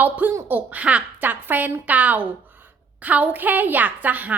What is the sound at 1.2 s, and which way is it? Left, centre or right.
A woman's voice, right.